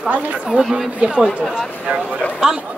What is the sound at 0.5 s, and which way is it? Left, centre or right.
Speech, centre.